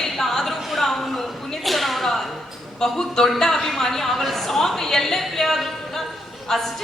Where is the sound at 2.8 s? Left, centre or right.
Centre.